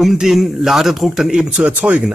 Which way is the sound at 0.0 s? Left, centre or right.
Centre.